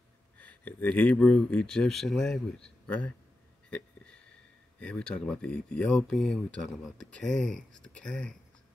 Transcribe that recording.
The Hebrew Egyptian language, right? Yeah, we talking about the Ethiopian, we talking about the kings, the kings.